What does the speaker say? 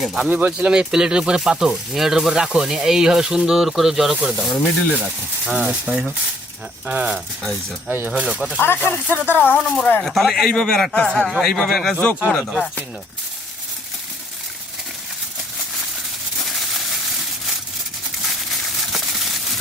আমি বলছিলাম এই প্লেটের উপরে পাতো, নিয়ে এটার উপর রাখো, নিয়ে এইভাবে সুন্দর করে জড়ো করে দাও। মিডিলে রাখো। হ্যাঁ। তাই হোক। হ্যাঁ। এই যে। এই যে হলো কত। আর একখান ছেড়ে দাঁড়াও, এখনো মুড়ায় না। তাহলে এইভাবে আর একটা ছেড়ে, এইভাবে একটা যোগ করে দাও। যোগ চিহ্ন।